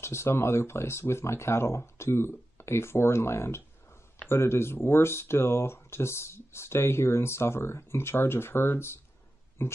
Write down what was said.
To some other place with my cattle, to a foreign land. But it is worse still to stay here and suffer, in charge of herds, in